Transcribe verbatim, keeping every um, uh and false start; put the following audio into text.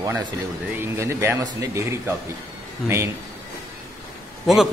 Owner சொல்லி கொடுத்தது. இங்கே வந்து ஃபேமஸ் வந்து degree coffee main. உங்க.